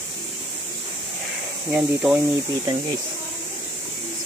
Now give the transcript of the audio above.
Yan, dito ko iniipitan guys.